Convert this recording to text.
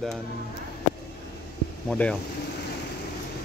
Dan model.